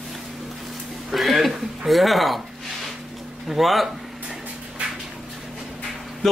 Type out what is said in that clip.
Pretty good? Yeah. What?